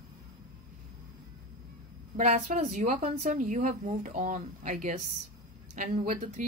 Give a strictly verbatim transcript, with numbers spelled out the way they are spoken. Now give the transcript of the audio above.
But as far as you are concerned, you have moved on, I guess. And with the Three